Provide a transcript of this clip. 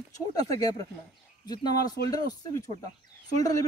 छोटा सा गैप रखना है, जितना हमारा शोल्डर है उससे भी छोटा, शोल्डर लेवल।